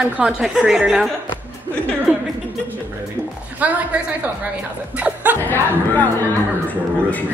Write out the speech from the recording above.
I'm content creator now. I'm like, where's my phone? Remy has it.